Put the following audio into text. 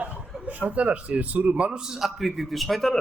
শয়তান আসছে, মানুষের আকৃতিতে শয়তান।